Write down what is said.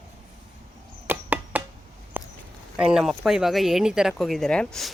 And ನಮ್ಮಪ್ಪ ಇವಾಗ ಏಣಿ ತರಕ್ಕೆ ಹೋಗಿದ್ದಾರೆ.